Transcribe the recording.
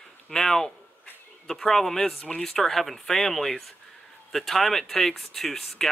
Now, the problem is when you start having families, the time it takes to scout.